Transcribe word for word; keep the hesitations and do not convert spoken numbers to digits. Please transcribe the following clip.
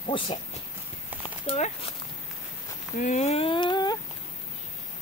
Buset. Sure? Hmm.